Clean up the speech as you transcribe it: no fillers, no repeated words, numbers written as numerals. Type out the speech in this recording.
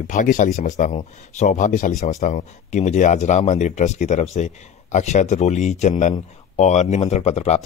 भाग्यशाली समझता हूँ, सौभाग्यशाली समझता हूँ कि मुझे आज राम मंदिर ट्रस्ट की तरफ से अक्षत, रोली, चंदन और निमंत्रण पत्र प्राप्त।